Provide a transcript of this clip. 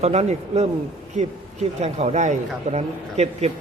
ตอนนั้นนี่เริ่มคีบแทงเข่าได้ ครับ ตอนนั้นเก็บ